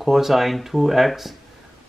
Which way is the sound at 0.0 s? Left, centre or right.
Centre.